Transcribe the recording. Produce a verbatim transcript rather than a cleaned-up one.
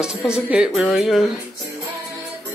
Mister Pussycat, where are you?